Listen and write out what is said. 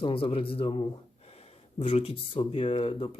Zabrać z domu, wrzucić sobie do